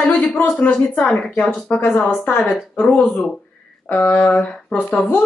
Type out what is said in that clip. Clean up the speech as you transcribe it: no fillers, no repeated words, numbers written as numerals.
Люди просто ножницами, как я вот сейчас показала, ставят розу просто в воду.